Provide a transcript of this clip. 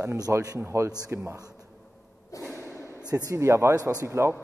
Einem solchen Holz gemacht. Cäcilia weiß, was sie glaubt.